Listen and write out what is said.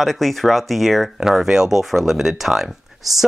Throughout the year and are available for a limited time. So,